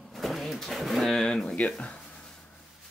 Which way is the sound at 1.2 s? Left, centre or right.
Centre.